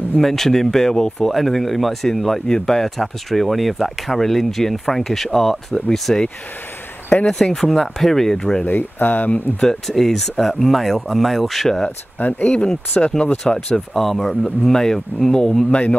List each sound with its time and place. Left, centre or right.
0.2 s speech: centre
2.4 s speech: centre
8.6 s speech: left
9.8 s speech: centre
12.2 s speech: left
13.0 s speech: centre